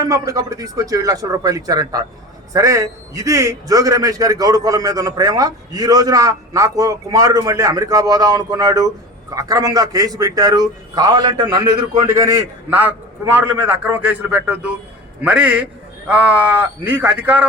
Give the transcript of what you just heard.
అప్పటికప్పుడు తీసుకొచ్చి 7 లక్షల రూపాయలు ఇచ్చారంట. సరే, ఇది జోగి రమేష్ గారి గౌడ కులం మీద ఉన్న ప్రేమ. ఈ రోజున నా కుమారుడు మళ్ళీ అమెరికా పోదాం అనుకున్నాడు, అక్రమంగా కేసు పెట్టారు. కావాలంటే నన్ను ఎదుర్కోండి కానీ నా కుమారుల మీద అక్రమ కేసులు పెట్టొద్దు. మరి నీకు అధికారం.